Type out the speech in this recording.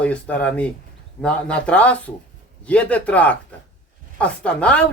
Сторони на трасу їде трактор. Останавливає.